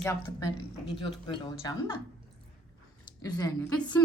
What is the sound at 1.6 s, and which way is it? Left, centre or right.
Speech, centre.